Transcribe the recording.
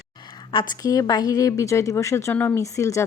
আজকে বাহিরে বিজয় দিবসের জন্য মিছিল।